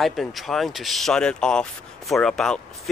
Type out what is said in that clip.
I've been trying to shut it off for about